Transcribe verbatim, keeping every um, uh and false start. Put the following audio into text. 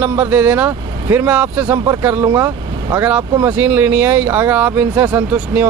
Number दे देना, फिर मैं आपसे संपर्क कर लूँगा अगर आपको मशीन लेनी है, अगर आप इनसे संतुष्ट नहीं हो।